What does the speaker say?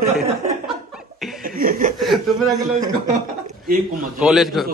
तुम रख लो इसको। एक को मत कॉलेज।